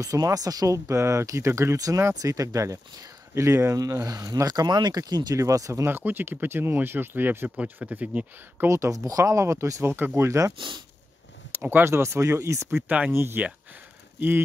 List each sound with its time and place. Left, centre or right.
0.0 s speech: right
5.4 s speech: right
5.9 s speech: right
8.6 s speech: right
9.9 s speech: right
10.2 s speech: right
11.5 s speech: right
12.8 s speech: right
13.1 s speech: right